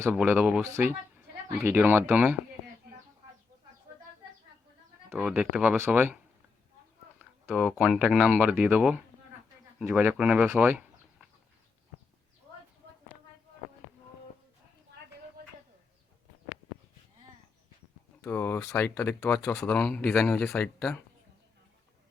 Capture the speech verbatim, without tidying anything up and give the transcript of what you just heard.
সব বলে দেবো অবশ্যই ভিডিওর মাধ্যমে, তো দেখতে পাবে সবাই। তো কন্ট্যাক্ট নাম্বার দিয়ে দেবো, যোগাযোগ করে নেবে সবাই। তো সাইডটা দেখতে পাচ্ছ, অসাধারণ ডিজাইন হয়েছে সাইডটা।